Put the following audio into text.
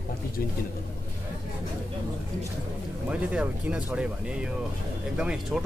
Party join किन गर्नु? मैले चाहिँ अब किन छोडेँ भने यो एकदमै छोटो।